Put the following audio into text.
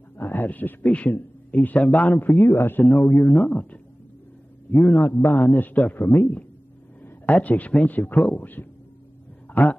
I had a suspicion. He said, I'm buying them for you. I said, no, you're not. You're not buying this stuff for me. That's expensive clothes.